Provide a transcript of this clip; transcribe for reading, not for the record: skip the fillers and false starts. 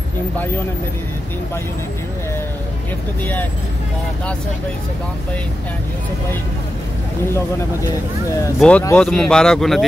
इन भाइयों ने, मेरी तीन भाइयों ने गिफ्ट दिया है, नासिर भाई, सदाम भाई एंड यूसुफ भाई, इन लोगों ने मुझे बहुत बहुत मुबारक हो।